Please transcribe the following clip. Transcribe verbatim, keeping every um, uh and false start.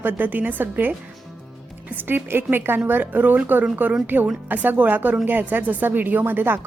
पद्धतीने सगळे स्ट्रीप एकमेकांवर रोल करून करून ठेवून असा गोळा करून घ्यायचा, जसा व्हिडिओमध्ये दाखव.